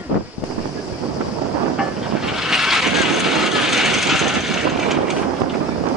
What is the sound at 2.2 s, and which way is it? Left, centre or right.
Vehicle, centre.